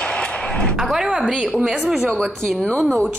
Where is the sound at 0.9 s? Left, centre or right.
Centre.